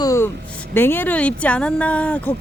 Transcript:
냉해를 입지 않았나.